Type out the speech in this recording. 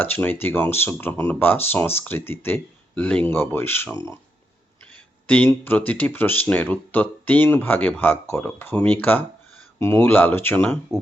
রাজনৈতিক অংশগ্রহণ বা সংস্কৃতিতে লিঙ্গ বৈষম্য। 3, প্রতিটি প্রশ্নের উত্তর তিন ভাগে ভাগ করো: ভূমিকা, মূল আলোচনা।